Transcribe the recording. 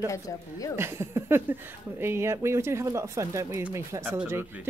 Catch up with you. We do have a lot of fun, don't we, in reflexology? Absolutely.